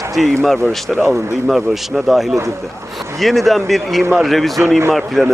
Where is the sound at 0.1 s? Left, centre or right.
Centre.